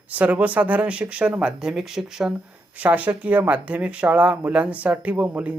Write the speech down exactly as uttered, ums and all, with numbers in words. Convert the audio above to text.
सर्वसाधारण शिक्षण, माध्यमिक शिक्षण, शासकीय माध्यमिक शाळा मुलांसाठी व मुलीं.